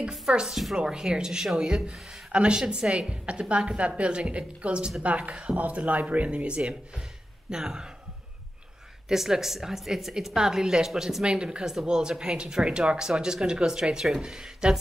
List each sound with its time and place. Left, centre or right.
0.3 s speech: centre
9.1 s speech: centre
11.2 s speech: centre